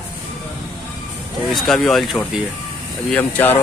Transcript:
तो इसका भी ऑयल छोड़ दिए। अभी हम चारों।